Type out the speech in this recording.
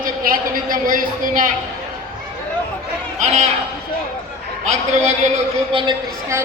ప్రాతినిధ్యం వహిస్తున్న మన మంత్రివర్యులు జూపల్లి కృష్ణారావు.